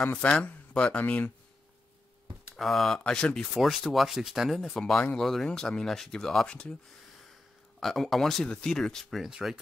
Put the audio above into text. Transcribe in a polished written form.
I'm a fan, but I mean, I shouldn't be forced to watch the extended if I'm buying Lord of the Rings. I mean, I should give the option to. I want to see the theater experience, right?